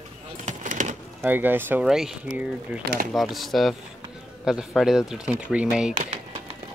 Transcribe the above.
Alright guys, so right here, there's not a lot of stuff. Got the Friday the 13th remake.